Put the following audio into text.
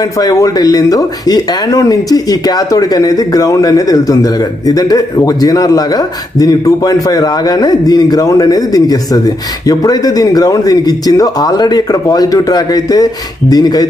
5 volt వెళ్ళిందో ఈ anode నుంచి ఈ క్యాథోడ్కి అనేది గ్రౌండ్ అనేది వెళ్తుంది. ఇలాగ ఇదంటే ఒక జీనార్ లాగా దీనికి 2.5 రాగానే దీని గ్రౌండ్ అనేది దీనికి ఇస్తుంది. ఎప్పుడైతే దీని గ్రౌండ్ దీనికి ఇచ్చిందో ఆల్రెడీ ఇక్కడ పాజిటివ్ ట్రాక్ అయితే దీనికైతే.